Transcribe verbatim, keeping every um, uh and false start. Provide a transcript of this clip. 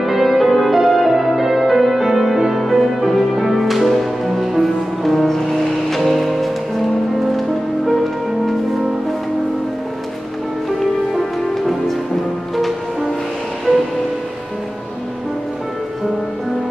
(no speech)